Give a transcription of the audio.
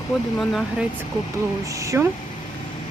Ходимо на Грецьку площу.